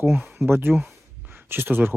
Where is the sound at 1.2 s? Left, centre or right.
Right.